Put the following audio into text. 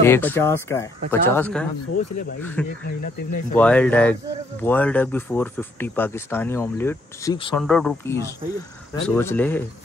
एक 50 का है। 50 का है? सोच ले भाई, एक महीना तितने। बॉयल्ड एग भी 450, पाकिस्तानी ऑमलेट 600 रुपीज। सोच ले।